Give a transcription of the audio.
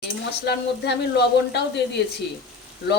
এই মশলার মধ্যে আমি লবণটাও দিয়ে দিয়েছি।